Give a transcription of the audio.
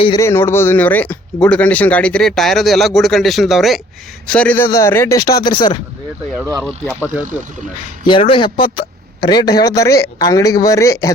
ಐತ್ರಿ, ನೋಡ್ಬೋದು ನೀವು ರೀ. ಗುಡ್ ಕಂಡೀಷನ್ ಗಾಡಿ ಐತ್ರಿ. ಟೈರ್ ಅದು ಎಲ್ಲ ಗುಡ್ ಕಂಡೀಷನ್ ಇದಾವ್ರಿ. ಸರ್, ಇದ್ರದ ರೇಟ್ ಎಷ್ಟು ಆತ್ರಿ ಸರ್? ರೇಟ್ 2.60 70 ಹೇಳ್ತೀವಿ, ಹೆಚ್ಚು ಕಮ್ಮಿ. 2.70 ರೇಟ್ ಹೇಳ್ತಾರೆ. ಅಂಗಡಿಗೆ ಬರ್ರಿ.